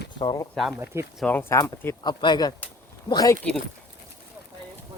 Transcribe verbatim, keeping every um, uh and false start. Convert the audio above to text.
สองสามอาทิตย์สองสามอาทิตย์เอาไปก็ ไม่เคยกิน